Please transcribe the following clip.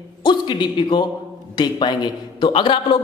उसकी डीपी को देख पाएंगे। तो अगर आप लोग